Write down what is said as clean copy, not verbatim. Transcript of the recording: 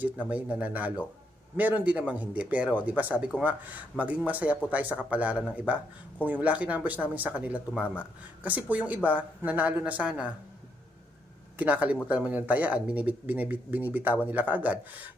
Na may nananalo. Meron din namang hindi. Pero, di ba sabi ko nga, maging masaya po tayo sa kapalaran ng iba kung yung lucky numbers namin sa kanila tumama. Kasi po yung iba, nanalo na sana, kinakalimutan naman nilang tayaan, binibitawan nila kaagad.